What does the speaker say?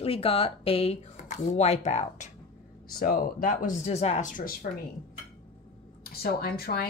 Got a wipeout. So that was disastrous for me. So I'm trying.